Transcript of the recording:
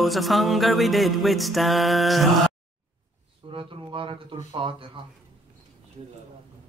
Of hunger we did withstand. Suratul Mubarakatul Fatiha.